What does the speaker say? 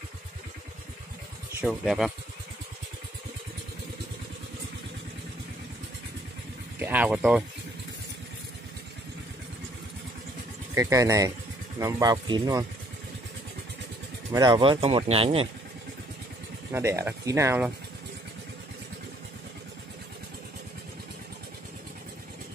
Siêu đẹp không? Cái ao của tôi. Cái cây này nó bao kín luôn. Mới đầu vớt có một nhánh này, nó đẻ ra kín ao luôn.